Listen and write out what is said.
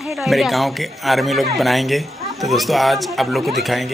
मेरे गांव के आर्मी लोग बनाएंगे। तो दोस्तों आज आप लोग को दिखाएंगे।